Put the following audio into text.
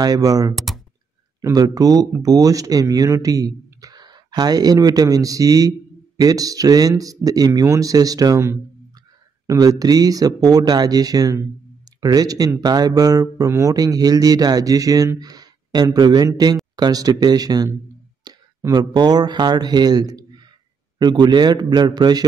Fiber. Number 2, boost immunity. High in vitamin C, it strengthens the immune system. Number 3, support digestion. Rich in fiber, promoting healthy digestion and preventing constipation. Number 4, heart health. Regulate blood pressure.